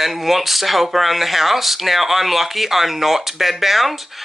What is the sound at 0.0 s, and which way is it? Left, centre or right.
Speech, centre.